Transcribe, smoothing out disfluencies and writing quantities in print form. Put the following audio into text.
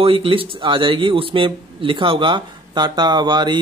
एक लिस्ट आ जाएगी, उसमें लिखा होगा टाटा, अवारी,